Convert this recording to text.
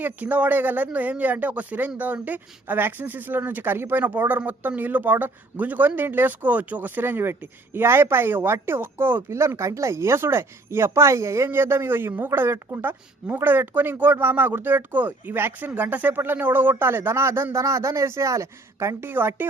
ఇక కింద పడేయగలదు. నువ్వు ఏం చేయాలంటే ఒక సిరింజ్ ఉంటే ఆ వ్యాక్సిన్ సీసాల నుంచి కరిగిపోయిన పౌడర్ మొత్తం నీళ్లు పౌడర్ గుంజుకొని దీంట్లో వేసుకోవచ్చు ఒక సిరింజ్ పెట్టి. ఇక అయిపోయి ఇక వట్టి ఒక్కో పిల్లని కంట్లో ఏసుడే. ఈ అప్ప ఇక ఏం చేద్దాం, ఇక ఈ మూకడ పెట్టుకుంటా, మూకడ పెట్టుకొని ఇంకోటి మామ గుర్తుపెట్టుకో, ఈ వ్యాక్సిన్ గంట సేపట్లోనే ఓడగొట్టాలి, ధనాధన్ ధనాధన్ వేసేయాలి కంటి వట్టి.